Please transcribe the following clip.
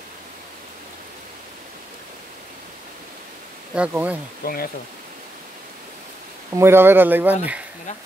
Ya con eso. Con eso. Vamos a ir a ver a la Ivania.